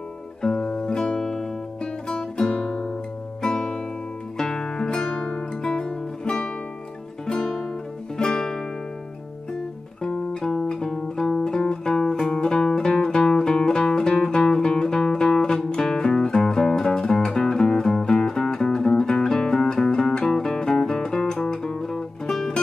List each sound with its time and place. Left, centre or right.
0.4 s music: centre
8.2 s music: centre
10.0 s music: centre